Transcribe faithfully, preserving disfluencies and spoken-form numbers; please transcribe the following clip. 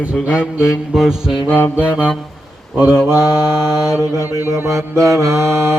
సుగంధిం పుష్టివర్ధనం ఉర్వారుకమివ బంధనా.